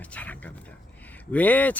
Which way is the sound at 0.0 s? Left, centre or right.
Centre.